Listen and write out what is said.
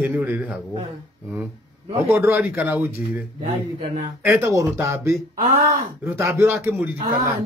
Nĩ ũrĩrĩhagwo. Okorwo ndũraririkana ũnjĩre. Ndaririkana. Etagwo Rũtambĩ. Ah. Rũtambĩ ũrakĩmũririkana?